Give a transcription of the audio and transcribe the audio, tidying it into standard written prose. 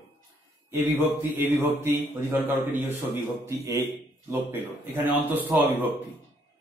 এ বিভক্তি, এ বিভক্তি, অধিকরণ কারকের নিজস্ব বিভক্তি এ লোপ পেল। এখানে অন্তঃস্থ বিভক্তি।